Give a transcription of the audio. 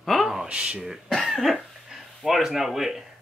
Huh? Oh shit. Water's not wet.